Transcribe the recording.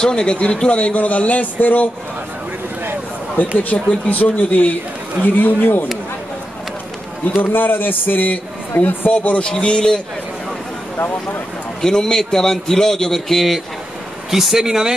Persone che addirittura vengono dall'estero perché c'è quel bisogno di riunione, di tornare ad essere un popolo civile che non mette avanti l'odio, perché chi semina